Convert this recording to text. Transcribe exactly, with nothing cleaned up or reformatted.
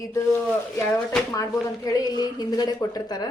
ಇದು ಯಾವ್ಯಾವ ಟೈಪ್ ಮಾಡ್ಬೋದು ಅಂತ ಹೇಳಿ ಇಲ್ಲಿ ಹಿಂದ್ಗಡೆ ಕೊಟ್ಟಿರ್ತಾರೆ.